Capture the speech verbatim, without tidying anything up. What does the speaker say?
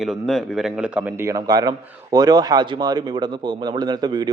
ഒന്ന് വിവരങ്ങൾ കമൻറ്റ് ചെയ്യണം. കാരണം ഓരോ ഹാജിമാരും ഇവിടെ നിന്ന് പോകുമ്പോൾ നമ്മൾ ഇന്നലത്തെ വീഡിയോ.